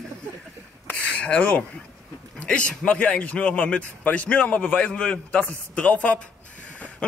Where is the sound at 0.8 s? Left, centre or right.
Left.